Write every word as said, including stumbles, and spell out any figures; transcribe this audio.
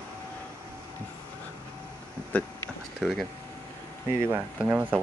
ตึกถือไว้กัน นี่ดีกว่า ตรงนั้นมันส